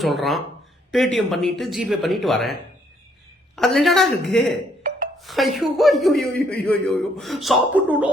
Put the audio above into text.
சொல்கிறான், பேடிஎம் பண்ணிட்டு ஜிபே பண்ணிட்டு வரேன். அதில் என்னடா இருக்கு? ஐயோ ஐயோ ஐயோ ஐயோ ஐயோ ஐயோ, சாப்பிட்டுடா.